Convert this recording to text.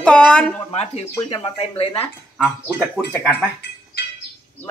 ก่อน โนดมาถือปืนกันมาเต็มเลยนะ อ่ะคุณจะกัดไหม